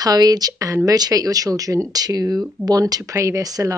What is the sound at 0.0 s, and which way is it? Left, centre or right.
Speech, right.